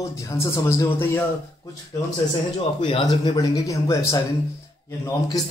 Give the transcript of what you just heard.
ध्यान से समझने होते हैं या कुछ टर्म्स ऐसे हैं जो आपको याद रखने पड़ेंगे कि हमको एप्सिलॉन या नॉर्म किस